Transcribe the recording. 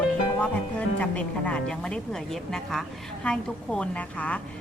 นี้เพราะว่า pattern จะเป็นขนาดยังไม่ได้เผื่อเย็บนะคะ ให้ทุกคนนะคะ